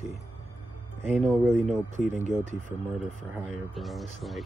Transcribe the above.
Ain't no really no pleading guilty for murder for hire, bro. It's like,